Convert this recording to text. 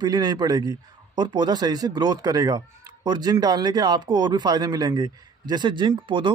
पीली नहीं पड़ेगी और पौधा सही से ग्रोथ करेगा। और जिंक डालने के आपको और भी फ़ायदे मिलेंगे, जैसे जिंक पौधों।